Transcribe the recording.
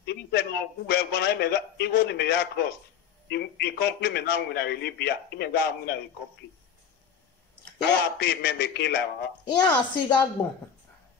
Ibi sẹ ne ọ gu wẹ guan na, imẹ gha, igho ne imẹ ya cross, I company mẹ na winna vbe Libya, imẹ gha winna vbe company. A gha pay mẹ, mẹ ke la emwa. Iran si gha gbọn.